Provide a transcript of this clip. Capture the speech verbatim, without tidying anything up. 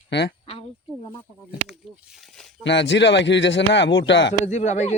হ্যাঁ। আর একটু মাথা। না, জিরা বাইক হইতেছে না বোটা। জিবরা।